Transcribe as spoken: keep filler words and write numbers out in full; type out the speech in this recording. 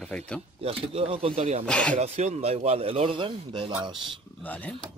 Perfecto. Y así contaríamos la operación, da igual el orden de las Vale.